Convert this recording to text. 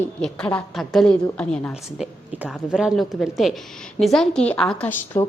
ఎక్కడా తగ్గలేదు అని అనాల్సిందే. ఇక ఆ వివరాల్లోకి వెళ్తే నిజానికి ఆకాష్లో